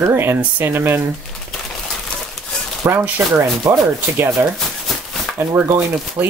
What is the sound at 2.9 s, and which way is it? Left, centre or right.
Speech, right.